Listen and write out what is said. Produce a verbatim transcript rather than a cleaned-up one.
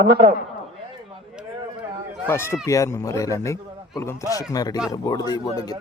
First PR memorial అండి. పులగం త్రిశక్నారెడ్డి గారు board board.